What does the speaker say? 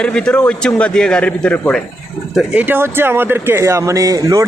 ভিতরে ওই চুঙ্গা দিয়ে গাড়ির ভিতরে পড়ে। তো এটা হচ্ছে আমাদেরকে মানে লোড।